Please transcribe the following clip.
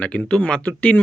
না কিন্তু মাত্র 3।